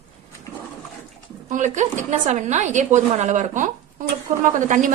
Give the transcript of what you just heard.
உங்களுக்கு திக்னஸாக வேணும்னா இதே போதுமான அளவாக இருக்கும். உங்களுக்கு குருமா கொஞ்சம் தண்ணி.